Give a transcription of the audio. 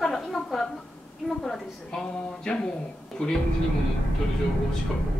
今からです。ああ、じゃあもうフレンズにも載っとる情報しかこう。